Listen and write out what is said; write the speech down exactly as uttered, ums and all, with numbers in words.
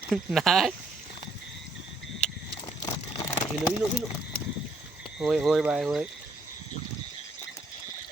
नाही. इलो इलो इलो. होय होय बाय होय.